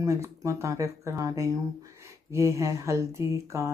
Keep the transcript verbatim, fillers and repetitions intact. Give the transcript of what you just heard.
Milk मुतारिफ़ करा रही हूँ। ये है हल्दी का।